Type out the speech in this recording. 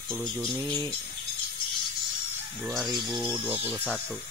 10 Juni 2021.